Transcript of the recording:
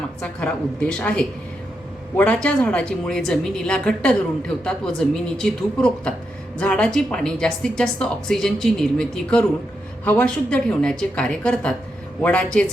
मागचा खरा उद्देश आहे. वडाच्या झाडाची मुळे जमिनीला घट्ट धरून ठेवतात व जमिनीची धूप रोखतात. झाडाची पाने जास्तीत जास्त ऑक्सिजनची निर्मिती करून हवा शुद्ध ठेवण्याचे कार्य करतात. वडाचे.